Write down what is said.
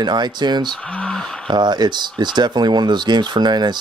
In iTunes. It's definitely one of those games for 99